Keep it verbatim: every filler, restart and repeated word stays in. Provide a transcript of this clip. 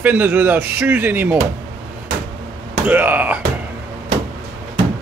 Fenders with our shoes anymore. Yeah.